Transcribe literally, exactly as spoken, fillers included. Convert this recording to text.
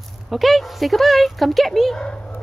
Okay, say goodbye. Come get me.